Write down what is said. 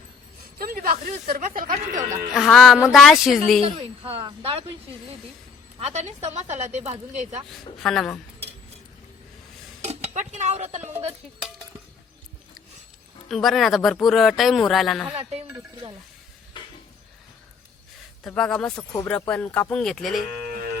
तुमची भाकरी होत तर मसाला काढून ठेवला. हा, मग डाळ शिजली. होईन. हा, डाळ पण शिजली होती. आता नुसता मसाला ते भाजून घ्यायचा. हा ना मग. पटकन आवरत ना मग दर्शी. बरं ना, आता भरपूर टाइम हो राहिला ना. मला टाइम भरपूर झाला. तर बघा, मस्त खोबरं पण कापून घेतलेले.